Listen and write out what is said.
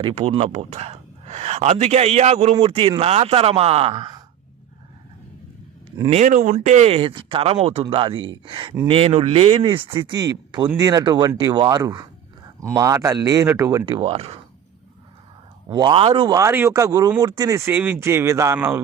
పరిపూర్ణ బోధ. అందుకే అయ్యా గురుమూర్తి నా తరమా, నేను ఉంటే తరమవుతుందా అది? నేను లేని స్థితి పొందినటువంటి వారు, మాట లేనటువంటి వారు, వారు వారి యొక్క గురుమూర్తిని సేవించే విధానం.